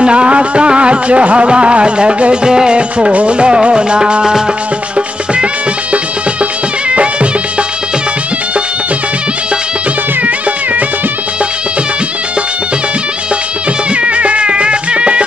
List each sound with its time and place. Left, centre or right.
0.0 s music: right
6.9 s music: right
14.0 s music: right